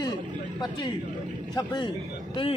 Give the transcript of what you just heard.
25, 26, 30।